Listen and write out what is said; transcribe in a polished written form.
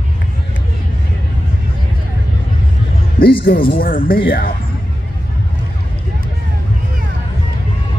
These girls wear me out.